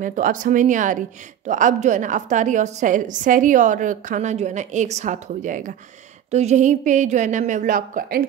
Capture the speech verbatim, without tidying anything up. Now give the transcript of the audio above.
तो अब समझ नहीं आ रही। तो अब जो है ना अफ्तारी और सहरी और खाना जो है ना एक साथ हो जाएगा। तो यहीं पे जो है ना मैं व्लॉग का एंड।